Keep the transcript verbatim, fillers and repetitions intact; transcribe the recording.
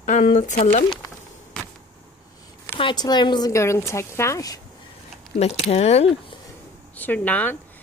Anlatalım. Parçalarımızı görün tekrar. Bakın. Şuradan.